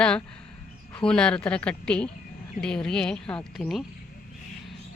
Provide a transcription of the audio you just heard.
ಹೂನಾರ ಥರ ಕಟ್ಟಿ ದೇವರಿಗೆ ಹಾಕ್ತೀನಿ.